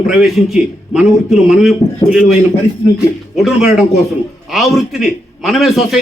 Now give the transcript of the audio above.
ప్రవేశించి మన వృత్తిలో మనమే కూలీలమైన పరిస్థితి నుంచి ఒడ్డున పడడం కోసం ఆ వృత్తిని మనమే.